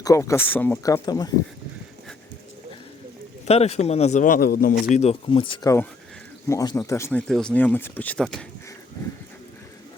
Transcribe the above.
Ковка з самокатами. Тарифи ми називали в одному з відео, кому цікаво, можна теж знайти, ознайомитися, почитати.